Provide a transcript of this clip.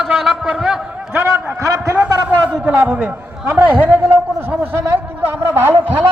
জয়লাভ করবে, যারা খারাপ খেলবে তারা পরাজয়িত লাভ হবে। আমরা হেরে গেলেও কোনো সমস্যা নাই, কিন্তু আমরা ভালো খেলা।